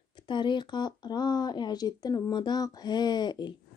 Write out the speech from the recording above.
بطريقة رائعة جدا ومذاق هائل.